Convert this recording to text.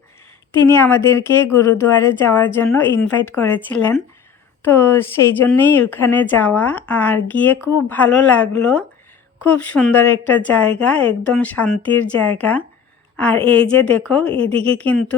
তিনি আমাদেরকে গুরুদুয়ারে যাওয়ার জন্য ইনভাইট করেছিলেন, তো সেই জন্যেই ওখানে যাওয়া। আর গিয়ে খুব ভালো লাগলো, খুব সুন্দর একটা জায়গা, একদম শান্তির জায়গা। আর এই যে দেখো, এদিকে কিন্তু।